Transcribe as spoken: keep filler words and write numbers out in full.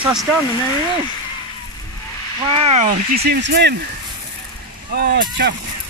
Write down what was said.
Us done, and there he is. Wow, did you see him swim? Oh, chuffed.